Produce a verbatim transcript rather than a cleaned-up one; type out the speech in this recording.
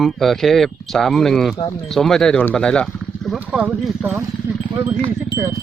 เอ่อ เค เอฟ สามหนึ่ง สามหนึ่ง สมไว้ได้โดนบันไดละ กำหนดข้อวันที่สามสิบวันที่สิบแปด.